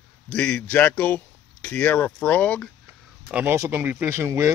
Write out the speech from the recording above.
The Jackall Kiera Frog. I'm also going to be fishing with